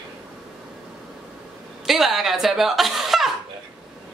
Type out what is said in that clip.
Eli, I gotta tap out.